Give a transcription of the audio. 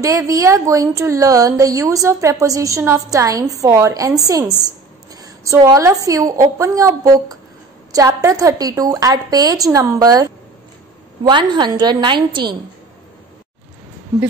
Today we are going to learn the use of preposition of time for and since. So all of you open your book chapter 32 at page number 119.